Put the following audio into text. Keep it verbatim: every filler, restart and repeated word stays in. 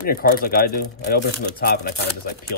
Your cards like I do, I open it from the top and I kind of just like peel.